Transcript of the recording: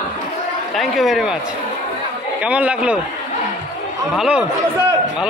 Thank you very much. কেমন লাগলো? ভালো ভালো।